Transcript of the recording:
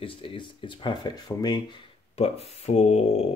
It's perfect for me, but for